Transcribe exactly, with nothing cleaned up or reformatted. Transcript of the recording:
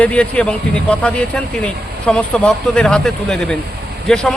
দিয়েছি এবং তিনি কথা দিয়েছেন, তিনি সমস্ত ভক্তদের হাতে তুলে দেবেন। যে সমস্ত।